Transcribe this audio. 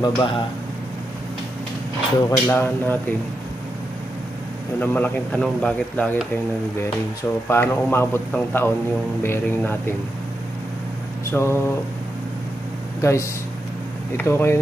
Babaha. So kailangan natin, yun ang malaking tanong, bakit lagi tayong nag-bearing? So paano umabot ng taon yung bearing natin? So guys, ito ngayon.